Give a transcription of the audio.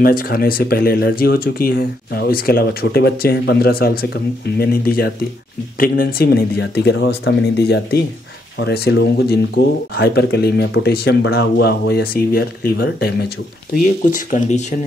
मिर्च खाने से पहले एलर्जी हो चुकी है। इसके अलावा छोटे बच्चे हैं 15 साल से कम, उनमें नहीं दी जाती। प्रेगनेंसी में नहीं दी जाती, गर्भावस्था में नहीं दी जाती। और ऐसे लोगों को जिनको हाइपरकलेमिया, पोटेशियम बढ़ा हुआ हो या severe liver damage हो। तो ये कुछ कंडीशन।